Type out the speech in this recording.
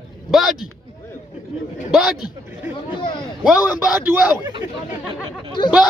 Mbadi. Mbadi. Wewe Mbadi wewe.